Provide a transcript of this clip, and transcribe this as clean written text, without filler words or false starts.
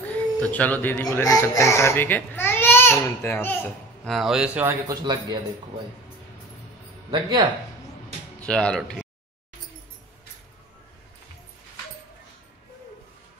तो चलो दीदी को लेने चलते हैं चाय पी के, फिर मिलते हैं आपसे। हाँ, और जैसे वहाँ के कुछ लग गया, देखो भाई लग गया, चलो ठीक।